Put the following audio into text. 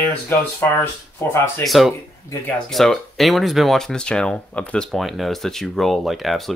Goes first. 4, 5, 6. So good guys go. So anyone who's been watching this channel up to this point knows that you roll like absolute